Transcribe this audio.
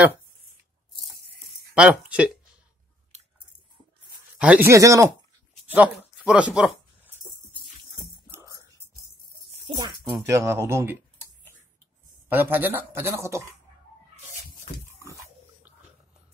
ꯄꯥꯏꯔꯣ ꯁꯤ꯫ ꯍꯥꯏ, ꯏꯁꯤꯡ ꯍꯩꯖꯤꯟꯒꯅꯨ꯫ ꯁꯤ ꯂꯥꯎ, ꯁꯤ ꯄꯨꯔꯣ, ꯁꯤ ꯄꯨꯔꯣ꯫ ꯁꯤꯗ꯫ ꯁꯤ ꯍꯧꯗꯣꯡꯒꯤ꯫ ꯐꯖꯅ, ꯐꯖꯅ, ꯐꯖꯅ ꯈꯣꯠꯇꯣ꯫